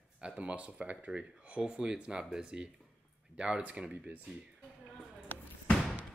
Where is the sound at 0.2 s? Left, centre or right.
Right.